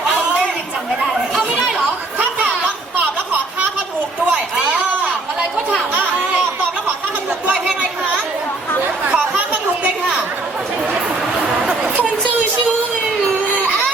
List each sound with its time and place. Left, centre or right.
1.0 s chatter: centre
4.3 s chatter: centre
9.0 s chatter: right